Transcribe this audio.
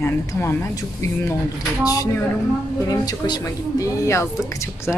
Yani tamamen çok uyumlu oldu diye düşünüyorum. Benim çok hoşuma gitti. Yazlık çok güzel.